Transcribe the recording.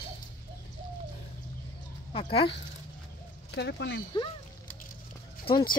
Acá. ¿Qué le ponemos? Ponche.